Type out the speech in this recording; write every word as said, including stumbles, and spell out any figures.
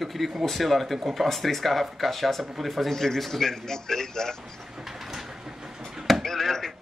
Eu queria ir com você lá, né? Tem que comprar umas três garrafas de cachaça pra poder fazer entrevista com os mendigos. Não sei, dá. Beleza, tem.